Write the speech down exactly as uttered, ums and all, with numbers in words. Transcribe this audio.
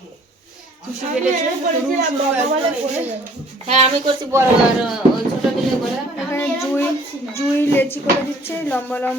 চুষি কেটেছে সরু সরু একদম। হ্যাঁ, আমি করছি বড়, আর ওই ছোট দিলে বলে। এখানে জুই জুই লেচি করে দিচ্ছে লম্বা লম্বা।